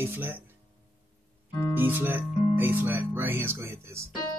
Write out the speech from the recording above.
A flat, E flat, A flat. Right hand's gonna hit this.